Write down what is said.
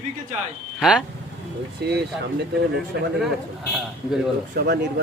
হ্যাঁ। বলছি, সামনে তো লোকসভা নির্বাচন। জোরে বলো। লোকসভা নির্বাচন।